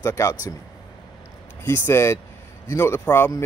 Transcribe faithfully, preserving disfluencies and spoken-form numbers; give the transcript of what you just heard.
Stuck out to me. He said, you know what the problem